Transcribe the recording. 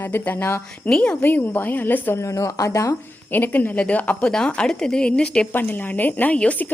அது தானா, நீ அவை உன் வாயால் சொல்லணும், அதான் எனக்கு நல்லது. அப்போதான் அடுத்தது என்ன ஸ்டெப் பண்ணலான்னு நான் யோசிக்க.